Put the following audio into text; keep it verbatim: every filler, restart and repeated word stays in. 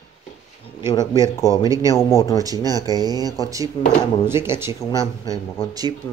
Điều đặc biệt của Medix Neo một nó chính là cái con chip Amlogic S chín không năm. Đây là một con chip.